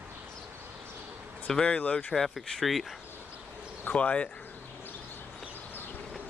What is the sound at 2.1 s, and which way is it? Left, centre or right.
Speech, centre.